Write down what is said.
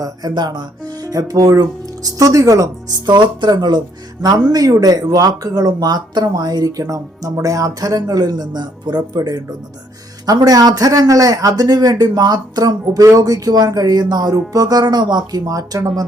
എന്താണ്? എപ്പോഴും സ്തുതികളും സ്തോത്രങ്ങളും നന്ദിയുടെ വാക്കുകളും മാത്രമായിരിക്കണം നമ്മുടെ അധരങ്ങളിൽ നിന്ന് പുറപ്പെടേണ്ടുന്നത്. നമ്മുടെ അധരങ്ങളെ അതിനുവേണ്ടി മാത്രം ഉപയോഗിക്കുവാൻ കഴിയുന്ന ഒരു ഉപകരണമാക്കി മാറ്റണമെന്ന്.